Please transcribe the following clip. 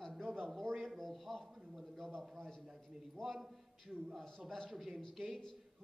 Nobel laureate Roald Hoffmann, who won the Nobel Prize in 1981, to Sylvester James Gates,